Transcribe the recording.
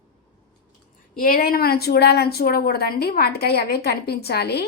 ఏదైనా మనం చూడాలని చూడకూడదండి, వాటికై అవే కనిపించాలి.